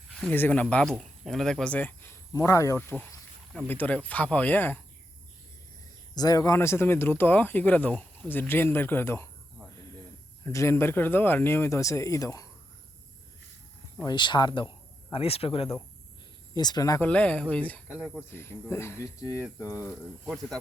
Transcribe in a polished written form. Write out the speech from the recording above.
এই যে কোনো বাবু এখানে দেখবা যে মোড়া হইয়া উঠবো, ভিতরে ফাঁপা হইয়া। যাই হোক, এখন হচ্ছে তুমি দ্রুত ই করে দাও, ওই যে ড্রেন বের করে দাও, ড্রেন বের করে দাও, আর নিয়মিত হচ্ছে ই দাও, ওই সার দাও, আর স্প্রে করে দাও। স্প্রে না করলে ওই কালকে করছি, কিন্তু ওই বৃষ্টি তো করছি।